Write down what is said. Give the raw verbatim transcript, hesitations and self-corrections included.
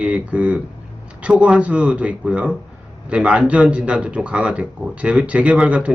그 초고 환수도 있고요. 그다음에 안전 진단도 좀 강화됐고 재, 재개발 같은.